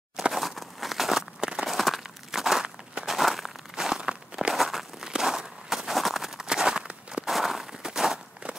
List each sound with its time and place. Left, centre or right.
0.3 s a sound: centre
3.7 s walk: centre
4.6 s a sound: centre
5.1 s walk: centre
6.4 s walk: centre
7.2 s walk: centre